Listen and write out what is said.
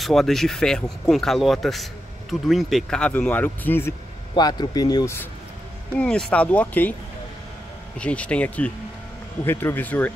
Rodas de ferro com calotas, tudo impecável no aro 15, 4 pneus em estado ok. A gente tem aqui o retrovisor.